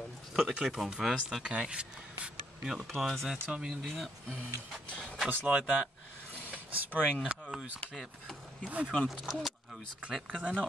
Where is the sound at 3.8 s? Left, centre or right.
Centre.